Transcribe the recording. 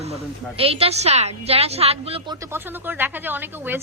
এইটা শার্ট, যারা শার্ট গুলো পরতে পছন্দ করে, দেখা যায় অনেকে।